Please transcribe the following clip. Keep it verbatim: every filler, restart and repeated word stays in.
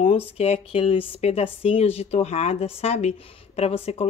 Que é aqueles pedacinhos de torrada, sabe? Pra você colocar.